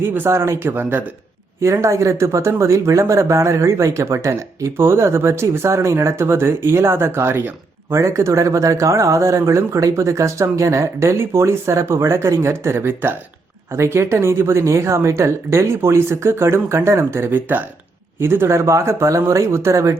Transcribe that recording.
விசாரணைக்கு வந்தது. 2019 விளம்பர பேனர்கள் வைக்கப்பட்டன. இப்போது அது பற்றி விசாரணை நடத்துவது இயலாத காரியம். வழக்கு தொடர்வதற்கான ஆதாரங்களும் கிடைப்பது கஷ்டம் என டெல்லி போலீஸ் தரப்பு வழக்கறிஞர் தெரிவித்தார். அதை கேட்ட நீதிபதி நேஹா மிட்டல் டெல்லி போலீசுக்கு கடும் கண்டனம் தெரிவித்தார். இது தொடர்பாக பலமுறை உத்தரவிட்டு.